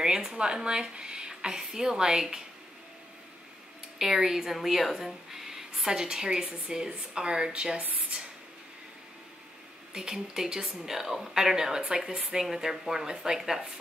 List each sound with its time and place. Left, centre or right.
0.0 s a woman's voice: centre
4.0 s speech: centre; by 7.8 s right
9.9 s speech: centre